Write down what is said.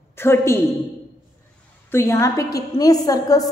13। तो यहाँ पे कितने सर्कल्स